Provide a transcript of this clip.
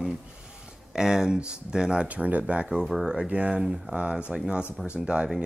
And then I turned it back over again. It's like, no, it's the person diving.